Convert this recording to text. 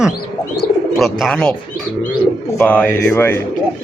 পুরো দানব। ভাই রে ভাই।